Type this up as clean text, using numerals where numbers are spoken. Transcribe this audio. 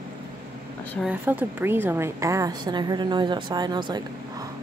Sorry, I felt a breeze on my ass and I heard a noise outside and I was like,